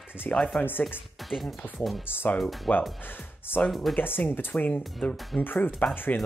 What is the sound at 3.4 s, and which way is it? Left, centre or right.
Speech, left.